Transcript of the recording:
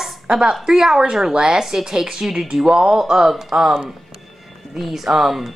About 3 hours or less it takes you to do all of these